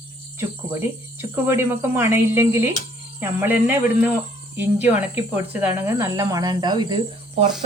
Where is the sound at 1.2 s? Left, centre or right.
Centre.